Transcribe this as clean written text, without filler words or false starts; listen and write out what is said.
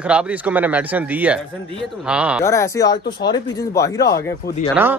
खराब थी, इसको मैंने मेडिसिन दी है। मेडिसिन दी है तुमने? हाँ यार, ऐसे आज तो सारे पिजन बाहर आ गए खुद ही, है ना।